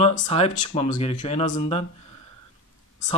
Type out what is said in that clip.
Sahip çıkmamız gerekiyor. En azından.